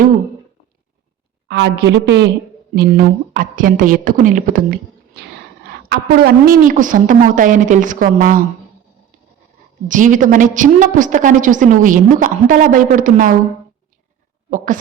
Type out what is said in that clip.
ఆ గెలుపే నిన్ను అత్యంత ఎత్తుకు నిలుపుతుంది. అప్పుడు అన్నీ నీకు సొంతమవుతాయని తెలుసుకోమ్మా. జీవితం అనే చిన్న పుస్తకాన్ని చూసి నువ్వు ఎందుకు అంతలా భయపడుతున్నావు? ఒక్కసారి.